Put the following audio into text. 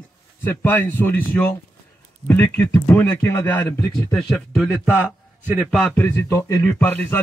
C'est pas une solution. Belli Tebboune-agi ad iɛlem belli c'est un chef de l'État, ce n'est pas un président élu par les